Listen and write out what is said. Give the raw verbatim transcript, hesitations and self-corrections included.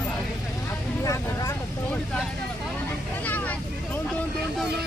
दोन दोन दोन दोन.